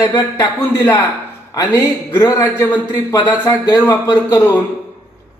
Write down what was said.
डब्यात टाकून दिला आणि गृहराज्यमंत्री पदाचा गैरवापर करून.